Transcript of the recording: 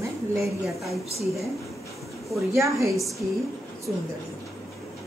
लहरिया type सी है। और यह है इसकी चुंदड़ी।